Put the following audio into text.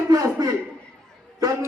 असतील त्यांनी.